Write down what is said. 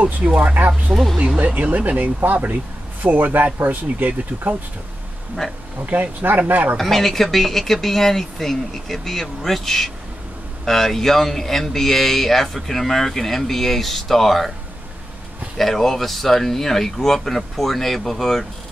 You are absolutely eliminating poverty for that person you gave the two coats to. Right. Okay? It's not a matter of I mean, it could be anything. It could be a rich, young NBA, African-American NBA star that all of a sudden, you know, he grew up in a poor neighborhood.